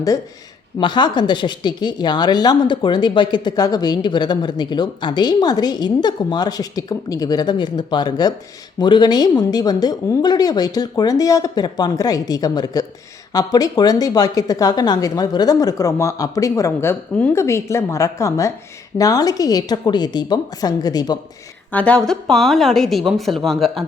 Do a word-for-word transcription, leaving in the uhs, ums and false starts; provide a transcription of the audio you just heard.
வந்து மகாகந்த சஷ்டிக்கு யாரெல்லாம் வந்து குழந்தை பாக்கியத்துக்காக வேண்டி விரதம் இருந்தீங்களோ அதே மாதிரி இந்த குமார சஷ்டிக்கும் நீங்கள் விரதம் இருந்து பாருங்கள். முருகனே முந்தி வந்து உங்களுடைய வயிற்றில் குழந்தையாக பிறப்பான்கிற ஐதீகம் இருக்குது. அப்படி குழந்தை பாக்கியத்துக்காக நாங்கள் இது மாதிரி விரதம் இருக்கிறோமா அப்படிங்கிறவங்க உங்கள் வீட்டில் மறக்காமல் நாளைக்கு ஏற்றக்கூடிய தீபம் சங்கு தீபம், அதாவது பாலாடை தீபம் சொல்லுவாங்க.